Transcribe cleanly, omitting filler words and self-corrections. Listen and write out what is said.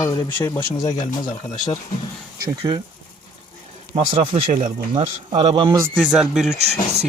Öyle bir şey başınıza gelmez arkadaşlar. Çünkü masraflı şeyler bunlar. Arabamız dizel 1.3.